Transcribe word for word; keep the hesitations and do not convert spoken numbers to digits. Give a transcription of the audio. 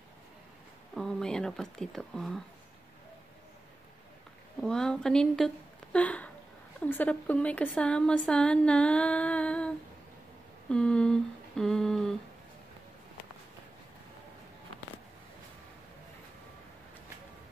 Oh, may ano pa dito, oh. Wow, kanindot. Ang sarap pag may kasama sana. Mm, mm.